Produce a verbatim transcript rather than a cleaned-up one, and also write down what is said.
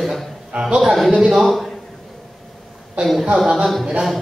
ครับ รถถ่านหินนะพี่น้อง ไปหุงข้าวตามบ้านผมไม่ได้